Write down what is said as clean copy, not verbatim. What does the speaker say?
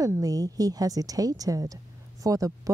Suddenly he hesitated, for the